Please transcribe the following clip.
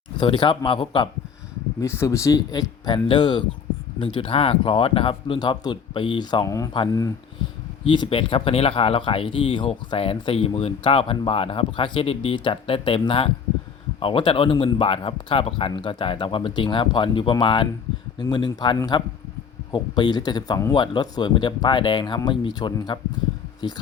สวัสดีครับ มาพบกับ Mitsubishi Xpander 1.5 Cross นะครับ รุ่นท็อปสุดปี 2021 ครับ คันนี้ราคาเราขายอยู่ที่ 649,000 บาทนะครับ ลูกค้าเครดิตดีจัดได้เต็มนะฮะ ออกรถจัดโอน10,000 บาทครับ ค่าประกันก็จ่ายตามความเป็นจริงนะครับ ผ่อนอยู่ประมาณ 11,000 ครับ 6 ปีหรือ 72 งวด รถสวยมือเดียวป้ายแดงนะครับ ไม่มีชนครับ สี